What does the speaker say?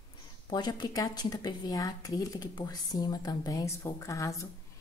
Pode aplicar tinta PVA acrílica aqui por cima também, se for o caso.